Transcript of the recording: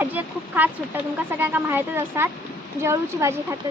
भाजी खूप खास सुटता, तुमका सगळ्यांका माहितच असतात. जी अळूची भाजी खातात.